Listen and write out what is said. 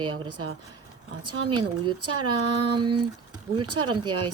그래서 처음에는 우유처럼 물처럼 되어.